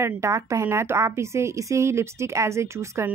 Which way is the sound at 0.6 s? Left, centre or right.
Right.